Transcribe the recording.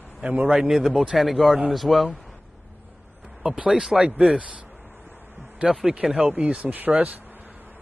And we're right near the Botanic Garden as well. A place like this definitely can help ease some stress.